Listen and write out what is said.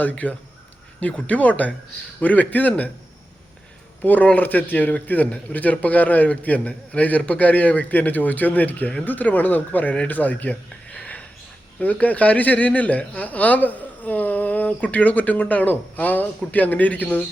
സാധിക്കുക? ഈ കുട്ടി പോട്ടെ, ഒരു വ്യക്തി തന്നെ, പൂർണ്ണ വളർച്ചയെത്തിയ ഒരു വ്യക്തി തന്നെ, ഒരു ചെറുപ്പക്കാരനായ ഒരു വ്യക്തി തന്നെ, അല്ലെങ്കിൽ ചെറുപ്പക്കാരിയായ വ്യക്തി തന്നെ ചോദിച്ചു തന്നിരിക്കുക, എന്തുത്തരമാണ് നമുക്ക് പറയാനായിട്ട് സാധിക്കുക? കാര്യം ശരി തന്നെയല്ലേ? ആ കുട്ടിയുടെ കുറ്റം കൊണ്ടാണോ ആ കുട്ടി അങ്ങനെ ഇരിക്കുന്നത്?